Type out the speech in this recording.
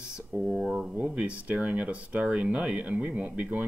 Or we'll be staring at a starry night and we won't be going.